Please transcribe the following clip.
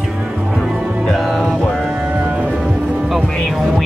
The world. Oh man.